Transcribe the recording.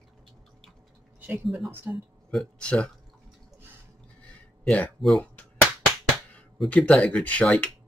Shaken but not stirred. But yeah, we'll give that a good shake.